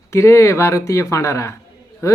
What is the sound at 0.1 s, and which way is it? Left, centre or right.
Speech, left.